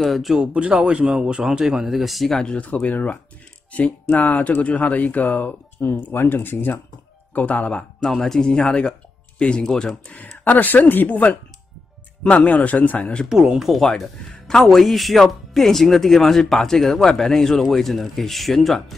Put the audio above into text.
就不知道为什么我手上这一款的这个膝盖就是特别的软。行，那这个就是它的一个完整形象，够大了吧？那我们来进行一下它的一个变形过程。它的身体部分，曼妙的身材呢是不容破坏的。它唯一需要变形的地方是把这个外摆内缩的位置呢给旋转。